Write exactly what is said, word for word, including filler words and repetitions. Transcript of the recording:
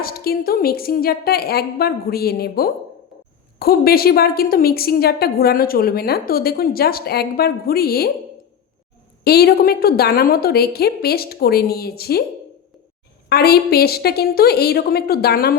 Just কিন্তু mixing জারটা একবার ঘুরিয়ে নেব, খুব বেশি বার কিন্তু মিক্সিং জারটা ঘোরানো চলবে না। তো দেখুন, জাস্ট একবার ঘুরিয়ে এই রকম একটু দানা মতো রেখে পেস্ট করে নিয়েছি। আর এই পেস্টটা কিন্তু এই রকম একটু দানা।